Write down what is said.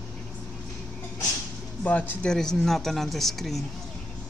But there is nothing on the screen.